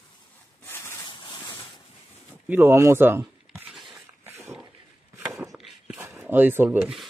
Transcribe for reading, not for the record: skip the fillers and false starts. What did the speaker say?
Y lo vamos a disolver.